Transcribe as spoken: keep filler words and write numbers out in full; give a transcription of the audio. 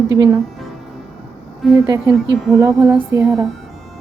দিবি না। এই দেখেন কি ভোলা ভালা চেহারা।